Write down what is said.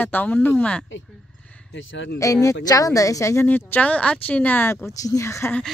Tao mình không mà. Em nhớ cháu đợi sẽ cho nhớ cháu ở trên nè của chị nhà.